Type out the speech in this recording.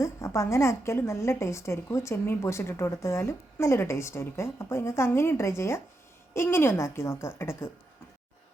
അപ്പോൾ അങ്ങനെ ആക്കിയാലും നല്ല ടേസ്റ്റ് ആയിരിക്കും. ചെമ്മീൻ പൊരിച്ചിട്ടിട്ട് കൊടുത്താലും നല്ലൊരു ടേസ്റ്റ് ആയിരിക്കും. അപ്പോൾ നിങ്ങൾക്ക് അങ്ങനെയും ട്രൈ ചെയ്യാം, ഇങ്ങനെയൊന്നാക്കി നോക്കാം ഇടയ്ക്ക്.